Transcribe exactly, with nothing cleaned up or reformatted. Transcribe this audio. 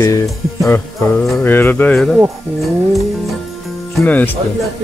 ओहो, हेर त हेर, किन यस्तो?